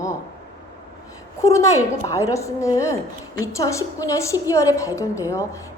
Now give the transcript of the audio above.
코로나19 바이러스는 2019년 12월에 발견되어.